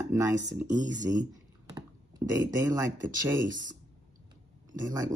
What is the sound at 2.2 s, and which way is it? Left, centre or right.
Speech, centre.